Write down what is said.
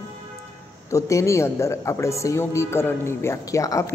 તો તેની અંદર આપણે સંયોગીકરણની વ્યાખ્યા આપી.